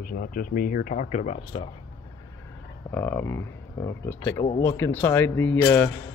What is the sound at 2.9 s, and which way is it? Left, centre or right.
Speech, centre.